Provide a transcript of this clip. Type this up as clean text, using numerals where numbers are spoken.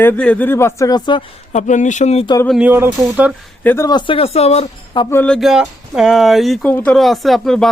এদেরই বাচ্চা কাচ্চা আপনার নিঃসন্দেহে নিতে পারবেন, নিউ অর্ডার কবুতর। এদের বাচ্চা কাচ্চা আবার আপনার লেগা ই কবুতরও আছে আপনার।